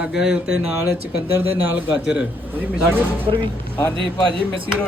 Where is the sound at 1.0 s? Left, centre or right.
Right.